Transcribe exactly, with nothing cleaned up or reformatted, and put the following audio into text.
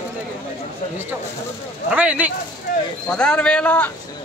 ఇష్టం అరవై ఎనిమిది పదహారు వేల.